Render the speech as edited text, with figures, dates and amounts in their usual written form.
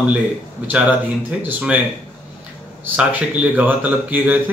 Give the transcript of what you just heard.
मामले विचाराधीन थे, जिसमें साक्ष्य के लिए गवाह तलब किए गए थे।